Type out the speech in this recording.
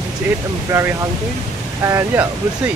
To eat, I'm very hungry, and yeah, we'll see.